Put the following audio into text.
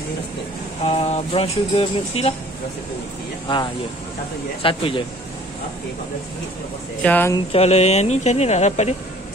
Brown sugar milk tea lah. Brown sugar milk tea ya. Ah, ya. Satu je. Satu je. Okey, RM14 semua proses. Macam kalau yang ni macam mana nak dapat dia?